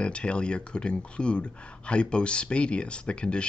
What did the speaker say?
Genitalia could include hypospadias, the condition.